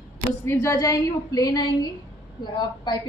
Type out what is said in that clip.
जो स्लीव्स आ जाएंगी वो प्लेन आएंगी, पाइपिंग।